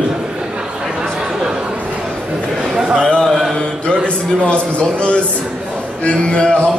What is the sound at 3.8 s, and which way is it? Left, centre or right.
A man's voice, left.